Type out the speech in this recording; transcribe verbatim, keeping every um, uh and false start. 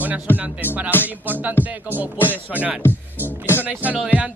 Con asonantes para ver importante cómo puede sonar. Y sonáis a lo de antes.